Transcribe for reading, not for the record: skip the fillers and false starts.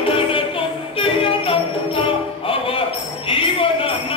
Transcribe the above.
ನಡೆಸುತ್ತೀಯ ಅವ ಜೀವನ.